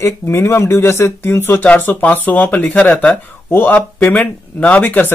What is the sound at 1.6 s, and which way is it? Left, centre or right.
Speech, left.